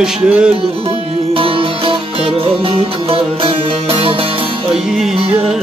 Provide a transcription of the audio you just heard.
Güneşler doğuyor karanlıklarıma. Ay.